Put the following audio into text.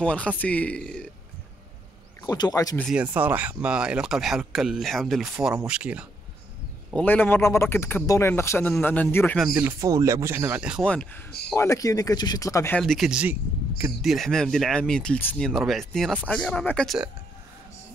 الاخوان خاص يكون توقيت مزيان صراحة، ما الا بقى بحال هكا الحمام ديال الفوره مشكلة. والله الا مرة مرة كدورني النقشه اننا نديروا الحمام ديال ال faux ونلعبوا حنا مع الاخوان، ولكن ملي كتمشي تلقى بحال دي كتجي كدير الحمام ديال عامين 3 سنين 4 سنين اصاحبي راه ما.